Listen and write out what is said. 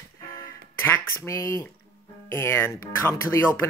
Text me and come to the open